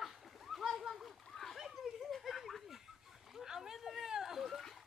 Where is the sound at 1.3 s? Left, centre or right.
Centre.